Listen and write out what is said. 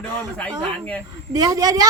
โดนภาษาอีสานไง เดี๋ยวเดี๋ยวเดี๋ยว